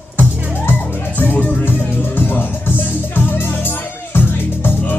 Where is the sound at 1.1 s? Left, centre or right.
Left.